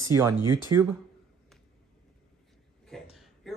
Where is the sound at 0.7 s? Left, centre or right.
Right.